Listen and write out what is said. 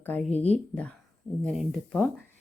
കഴുകി ഇതാ ഇങ്ങനെയുണ്ട് ഇപ്പോൾ.